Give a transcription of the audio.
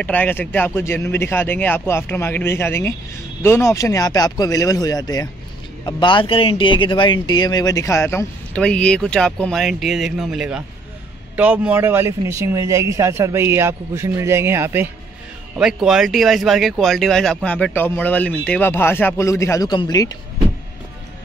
Try कर सकते हैं, आपको जेन्युइन भी दिखा देंगे, आपको आफ्टर मार्केट भी दिखा देंगे, दोनों ऑप्शन यहाँ पे आपको अवेलेबल हो जाते हैं। अब बात करें इंटीरियर की, तो भाई इंटीरियर में एक बार दिखा देता हूँ। तो भाई ये कुछ आपको हमारा इंटीरियर देखने को मिलेगा, टॉप मॉडल वाली फिनिशिंग मिल जाएगी, साथ साथ भाई ये आपको कुशन मिल जाएंगे यहाँ पे। और भाई क्वालिटी वाइज बात करें, क्वालिटी वाइज आपको यहाँ पे टॉप मॉडल वाले मिलते हैं। एक बार बाहर से आपको लुक दिखा दूँ कंप्लीट।